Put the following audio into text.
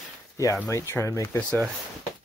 Yeah, I might try and make this a